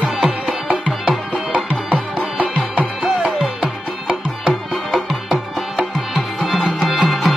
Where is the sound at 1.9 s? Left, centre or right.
Right.